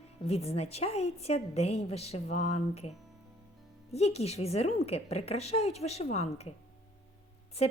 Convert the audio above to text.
Відзначається День вишиванки. Які ж візерунки прикрашають вишиванки? Це